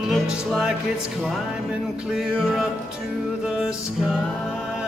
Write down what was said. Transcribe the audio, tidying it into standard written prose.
Looks like it's climbing clear up to the sky.